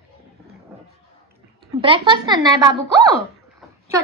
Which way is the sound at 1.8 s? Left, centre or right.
Centre.